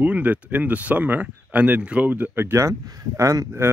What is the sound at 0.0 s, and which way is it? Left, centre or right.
Speech, right.